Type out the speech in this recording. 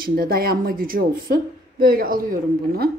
İçinde dayanma gücü olsun. Böyle alıyorum bunu.